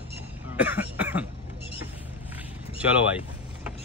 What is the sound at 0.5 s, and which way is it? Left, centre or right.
Cough, centre.